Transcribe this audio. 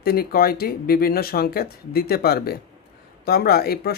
তিনি কয়টি বিভিন্ন সংকেত দিতে পারবে? তো আমরা এই প্রশ্ন।